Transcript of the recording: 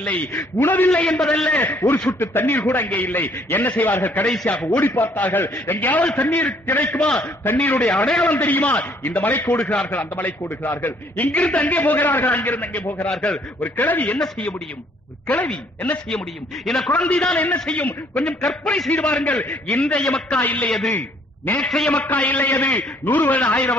இல்லை, உணவில்லை என்பதல்ல, ஒரு சொட்டு தண்ணீர் கூட அங்கே இல்லை. என்ன செய்வார்கள்? கடைசியாக ஓடி பார்த்தார்கள், எங்கேயாவது தண்ணீர் கிடைக்குமா, தண்ணீருடைய அடையாளம் தெரியுமா? இந்த மலைக்கு ஓடுகிறார்கள், அந்த மலைக்கு ஓடுகிறார்கள், இங்கிருந்து அங்கே போகிறார்கள், அங்கிருந்து அங்கே போகிறார்கள். ஒரு கிழவி என்ன செய்ய முடியும்? ஒரு கிழவி என்ன செய்ய முடியும்? இந்த குழந்தை தான் என்ன செய்யும்? கொஞ்சம் கற்பனை செய்து பாருங்கள். இன்றைய மக்கா இல்லை அது, நேற்றைய மக்கா இல்லை அது, 100 வருட 1000.